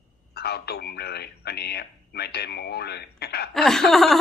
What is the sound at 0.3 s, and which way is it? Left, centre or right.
Speech, left.